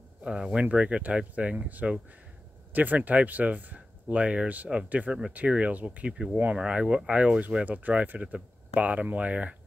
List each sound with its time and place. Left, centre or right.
0.2 s speech: centre